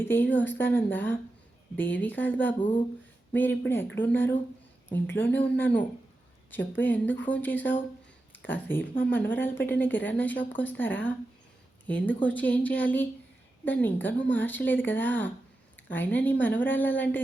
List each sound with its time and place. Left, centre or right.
0.0 s speech: centre
2.6 s speech: left
3.7 s speech: centre
8.3 s a sound: centre
9.0 s speech: centre